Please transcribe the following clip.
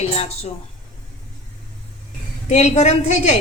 નાખશું. તેલ ગરમ થઈ જાય.